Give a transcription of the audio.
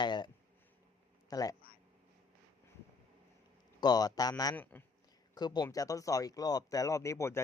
นั่นแหละ ก็ตามนั้น คือผมจะทดสอบอีกรอบ แต่รอบนี้ผมจะ